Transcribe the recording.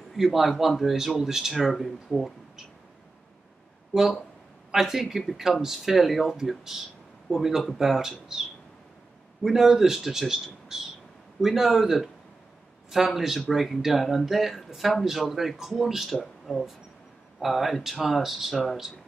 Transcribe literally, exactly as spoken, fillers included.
You might wonder, is all this terribly important? Well, I think it becomes fairly obvious when we look about us. We know the statistics. We know that families are breaking down, and the families are the very cornerstone of our entire society.